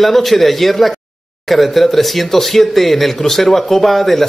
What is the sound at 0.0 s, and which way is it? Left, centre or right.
A man's voice, centre.